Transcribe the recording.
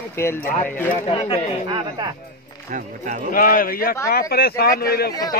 बात किया करते हैं। हाँ बताओ। का है भैया, का परेशान हो रहे हो?